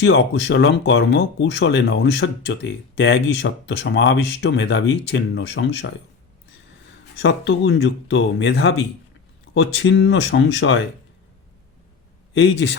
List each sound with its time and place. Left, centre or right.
0.0 s speech: left
7.2 s speech: left
12.3 s speech: left